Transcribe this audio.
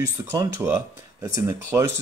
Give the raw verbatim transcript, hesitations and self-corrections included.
Choose the contour that's in the closest